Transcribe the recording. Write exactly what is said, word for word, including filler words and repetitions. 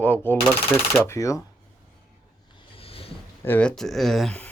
Kollar ses yapıyor. Evet. E,